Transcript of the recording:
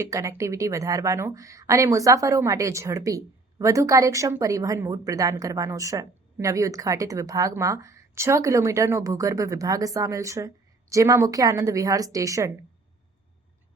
Connectivity વધારવાનો અને મુસાફરો માટે ઝડપી, વધુ કાર્યક્ષમ પરિવહન મોડ પ્રદાન કરવાનો છે. નવી ઉદ્ઘાટિત વિભાગમાં 6 કિલોમીટરનો ભૂગર્ભ વિભાગ સામેલ છે, જેમાં મુખ્ય આનંદ વિહાર સ્ટેશન.